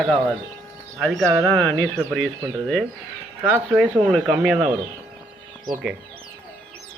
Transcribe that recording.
ஆகாது. அதுக்காக தான் news paper use பண்ணுறது. காஸ்ட் வைஸ் உங்களுக்கு கம்மியாக தான் வரும். ஓகே.